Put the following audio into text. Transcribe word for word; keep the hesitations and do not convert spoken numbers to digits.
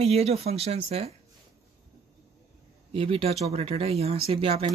ये जो फंक्शंस है ये भी टच ऑपरेटेड है। यहाँ से भी आप।